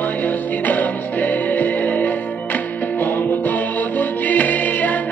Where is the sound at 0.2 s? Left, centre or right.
Left.